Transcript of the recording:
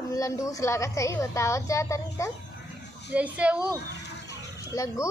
लंडूस लागत है, बतावत जा तनी तब। जैसे वो लग्गू।